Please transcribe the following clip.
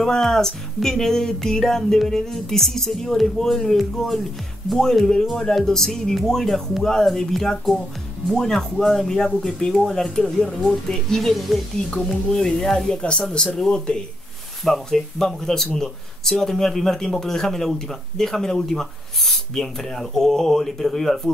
Más, Benedetti, grande Benedetti, sí señores, vuelve el gol Aldosivi, buena jugada de Miraco, buena jugada de Miraco que pegó al arquero, dio rebote y Benedetti como un 9 de área cazando ese rebote. Vamos, vamos que está el segundo. Se va a terminar el primer tiempo, pero déjame la última, déjame la última. Bien frenado. Oh, pero que viva el fútbol.